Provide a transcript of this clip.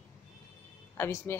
अब इसमें।